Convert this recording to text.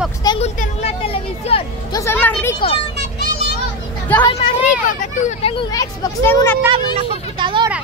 Tengo una televisión. Yo soy más rico. Yo soy más rico que tú. Yo tengo un Xbox, tengo una tablet, una computadora.